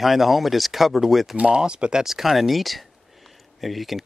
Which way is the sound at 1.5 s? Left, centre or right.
Right.